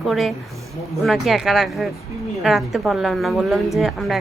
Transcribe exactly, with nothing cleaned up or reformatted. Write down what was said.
করে ওনাকে একা রাখা রাখতে পারলাম না, বললাম যে আমরা।